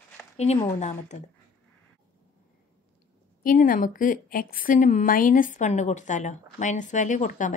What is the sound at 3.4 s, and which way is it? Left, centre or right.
A woman's voice, left.